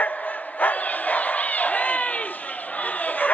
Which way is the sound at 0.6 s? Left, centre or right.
Left.